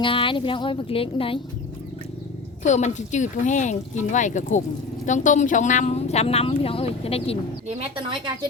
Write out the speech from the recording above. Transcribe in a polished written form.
ງ່າຍนี่พี่น้องเอ้ยผักเล็กได้ เพื่อมันสิจืดพอแห้งกินไหวกับขมต้องต้มชองน้ำชามน้ำพี่น้องเอ้ยจะได้กินเดี๋ยวแม่ตาน้อยก็จะ